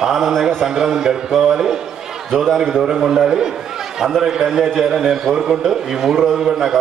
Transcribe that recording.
ఆనందంగా సంక్రాంతిని గడుపుకోవాలి, జోదానికి దూరంగా ఉండాలి, అందరూ ఇక్కడ ఎంజాయ్ చేయాలని నేను కోరుకుంటూ ఈ 3 రోజులు కూడా నాకు.